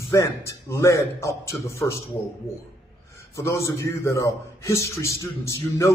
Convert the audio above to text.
Event led up to the First World War. For those of you that are history students, you know.